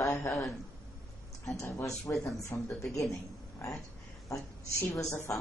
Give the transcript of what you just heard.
By her, and I was with them from the beginning, right? But she was a